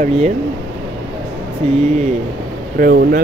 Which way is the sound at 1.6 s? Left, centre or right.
Right.